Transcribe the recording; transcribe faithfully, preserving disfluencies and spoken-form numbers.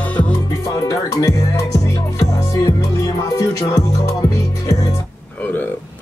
The roof before dirt, nigga, ask Zeke. I see a million in my future, let me call Meek. Every time. Hold up.